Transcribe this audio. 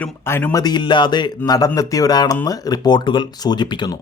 അനുമതിയില്ലാതെ നടന്നെത്തിയവരാണെന്ന് റിപ്പോർട്ടുകൾ സൂചിപ്പിക്കുന്നു.